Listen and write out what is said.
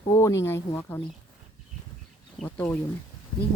โอ้นี่ไงหัวเขานี่ หัวโตอยู่นะนี่